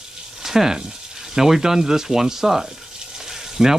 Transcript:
10. Now we've done this one side. Now